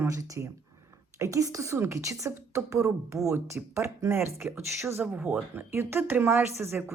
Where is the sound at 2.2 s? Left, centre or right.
Right.